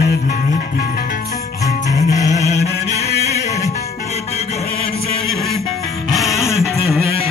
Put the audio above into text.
ልቤ፣ አንተ ነህ ለኔ ውድ ገንዘቤ አንተ።